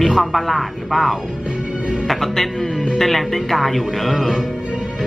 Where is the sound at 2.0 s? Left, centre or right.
Centre.